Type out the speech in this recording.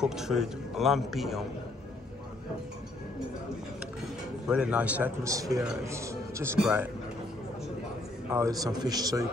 Cooked food, Lampion. Really nice atmosphere. It's just great. Oh, there's some fish soup.